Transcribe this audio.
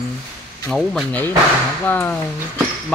Ngủ mình nghỉ mà không có.